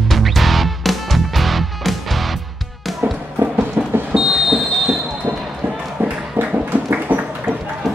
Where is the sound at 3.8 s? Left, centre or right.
Right.